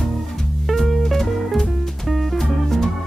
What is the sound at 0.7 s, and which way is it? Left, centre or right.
Music, centre.